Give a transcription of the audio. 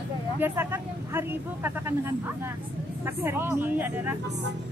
Biasakan hari Ibu katakan dengan bunga, tapi hari ini adalah.